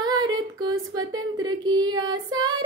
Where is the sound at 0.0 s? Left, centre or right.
Centre.